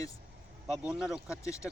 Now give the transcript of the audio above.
বা বন্যা রক্ষার চেষ্টা।